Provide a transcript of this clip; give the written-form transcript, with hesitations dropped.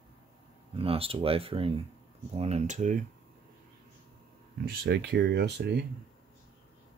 Master wafer in 1 and 2. And just out of curiosity.